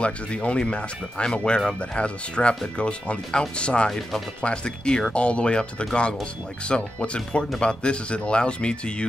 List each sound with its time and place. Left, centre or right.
0.0 s speech: left